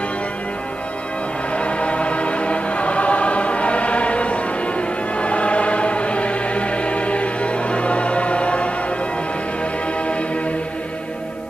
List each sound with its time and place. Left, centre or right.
1.5 s choir: left